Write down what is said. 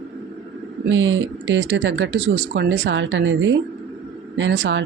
మీ టేస్ట్కి తగ్గట్టు చూసుకోండి సాల్ట్ అనేది. నేను సాల్ట్.